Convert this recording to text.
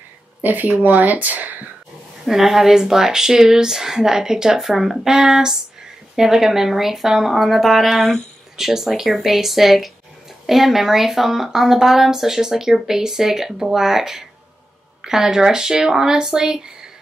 if you want. And then I have these black shoes that I picked up from Bass. They have like a memory foam on the bottom. It's just like your basic. They have memory foam on the bottom, so it's just like your basic black kind of dress shoe, honestly.